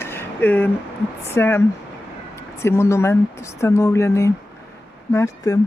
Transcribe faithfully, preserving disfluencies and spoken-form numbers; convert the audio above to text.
Це, цей монумент встановлений мертвим.